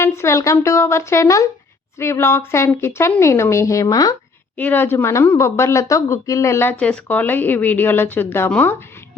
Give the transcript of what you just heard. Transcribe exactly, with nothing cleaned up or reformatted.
Friends, welcome to our channel Sri vlogs and kitchen. నేను మీ హేమ. ఈరోజు మనం బొబ్బర్లతో గుగ్గిళ్ళు ఎలా చేసుకోవాలో ఈ వీడియోలో చూద్దాము.